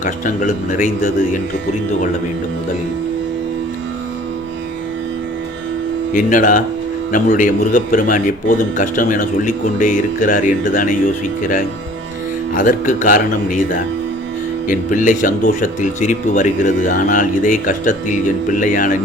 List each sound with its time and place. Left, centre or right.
0.0 s speech: left
6.1 s speech: left
12.5 s speech: left